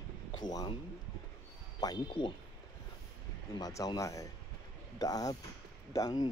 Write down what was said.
Quán bánh cuốn. Nhưng mà dạo này đã đang.